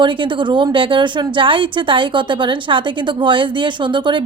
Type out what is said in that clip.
কিন্তু room decoration যা ইচ্ছে তাই করতে পারেন, সাথে কিন্তু ভয়েস দিয়ে সুন্দর করে।